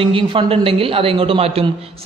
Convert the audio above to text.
Sinking fund ഉണ്ടെങ്കിൽ അത് എങ്ങോട്ട് മാറ്റും?